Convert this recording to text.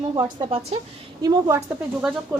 WhatsApp আছে, imo হোয়াটসঅ্যাপে যোগাযোগ।